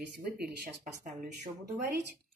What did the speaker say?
Здесь выпили, сейчас поставлю еще, буду варить.